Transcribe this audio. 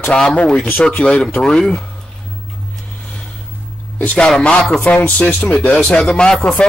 Timer where you can circulate them through. It's got a microphone system. It does have the microphone.